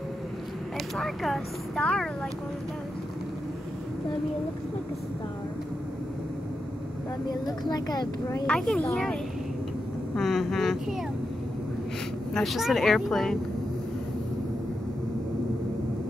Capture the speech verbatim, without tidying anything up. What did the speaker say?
It's like a star, like one of those. Mommy, it looks like a star. Mommy, it looks like a bright I can star. Hear it. Mm-hmm. Me too. That's just an airplane.